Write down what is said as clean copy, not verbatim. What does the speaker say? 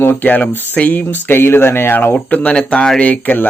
നോക്കിയാലും same scale തന്നെയാണ്, ഒട്ടും തന്നെ താഴേക്കല്ല.